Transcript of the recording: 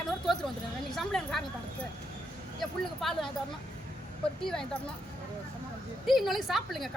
200 தோத்துட்டு வந்துருக்காங்க. இன்றைக்கி சம்பளம் எனக்கு யாருங்க தரது? என் பிள்ளைக்கு பால் வாங்கி தரணும், ஒரு டீ வாங்கி தரணும். டீ இன்னொரு சாப்பிடலைங்க.